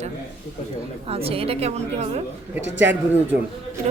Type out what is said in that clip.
আচ্ছা, এটা কেমন কি হবে? এটা 4 ভরি ওজন। এটা।